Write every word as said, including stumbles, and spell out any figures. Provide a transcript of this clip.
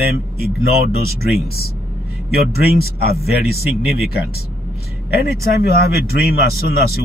Them ignore those dreams. Your dreams are very significant. Anytime you have a dream, as soon as you